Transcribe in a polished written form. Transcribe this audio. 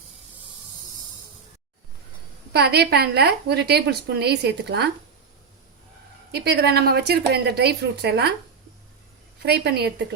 இப்போ அதே பேனில் ஒரு டேபிள் ஸ்பூன் நெய் சேர்த்துக்கலாம். இப்போ இதில் நம்ம வச்சிருக்கிற இந்த ட்ரை ஃப்ரூட்ஸ் எல்லாம் ஃப்ரை பண்ணி எடுத்துக்கலாம்.